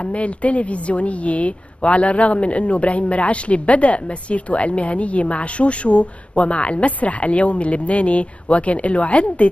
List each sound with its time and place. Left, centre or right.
0.0 s a woman's voice: left